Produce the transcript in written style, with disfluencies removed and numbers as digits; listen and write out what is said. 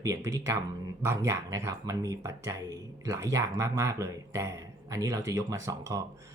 เปลี่ยนพฤติกรรมบางอย่างนะครับ มันมีปัจจัยหลายอย่างมากๆเลย แต่อันนี้เราจะยกมา 2 ข้อ